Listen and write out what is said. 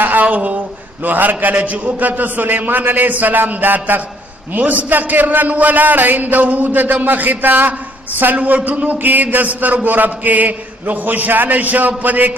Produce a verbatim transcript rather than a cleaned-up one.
رآه، نو هر کله چې وکت سلیمان علیہ السلام دا تخت مستقرا ولاړ عنده د مختا سلوټونو کې د سترګو رب کې، نو خوشاله شو په دې.